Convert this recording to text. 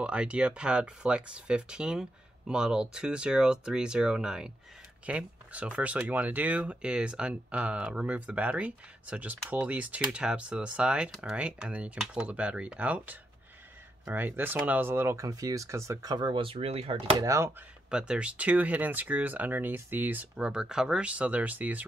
IdeaPad Flex 15, model 20309. Okay, so first what you want to do is remove the battery. So just pull these two tabs to the side, all right, and then you can pull the battery out. All right, this one I was a little confused because the cover was really hard to get out, but there's two hidden screws underneath these rubber covers. So there's these